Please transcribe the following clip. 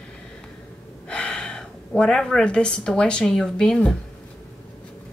Whatever this situation you've been.